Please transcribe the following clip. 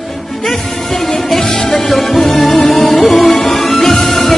قصه عشق تو بود.